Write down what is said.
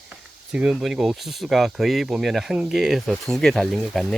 지금 보니까 옥수수가 거의 보면 한 개에서 두 개 달린 것 같네요.